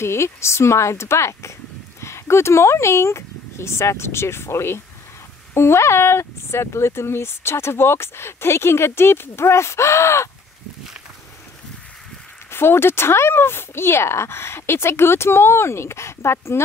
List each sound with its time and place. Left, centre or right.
0.0 s speech: left
12.4 s speech: left